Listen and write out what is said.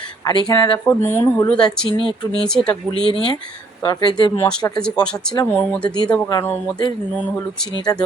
আর এখানে দেখো নুন, হলুদ আর চিনি একটু নিয়েছি, এটা গুলিয়ে নিয়ে তরকারিতে মশলাটা যে কষাচ্ছিলাম ওর মধ্যে দিয়ে দেবো, কারণ ওর মধ্যে নুন, হলুদ, চিনিটা দেওয়া।